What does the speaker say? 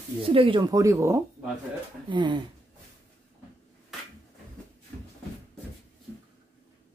예. 쓰레기 좀 버리고. 맞아요. 예.